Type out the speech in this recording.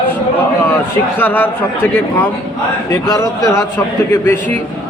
শিক্ষার হার সবথেকে কম, বেকারত্বের হার সবথেকে বেশি।